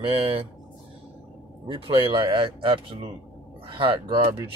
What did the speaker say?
Man, we play like absolute hot garbage.